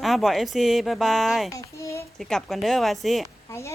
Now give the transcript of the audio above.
บอก FC บายบาย สิกลับก่อนเด้อว่าสิ ไปเ